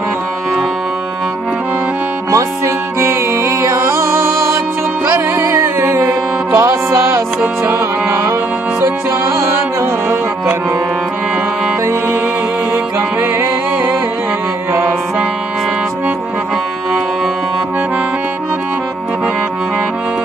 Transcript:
مسنگیاں چو کرپاسا سچانا، سچانا، گنوکاں تئی گمے آسا سچانا۔